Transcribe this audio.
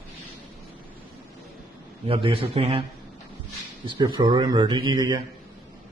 ये आप देख सकते हैं, इस पर फ्लोरल एम्ब्रॉयडरी की गई है।